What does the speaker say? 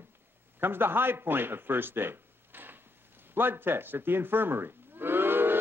Comes the high point of first day. Blood tests at the infirmary.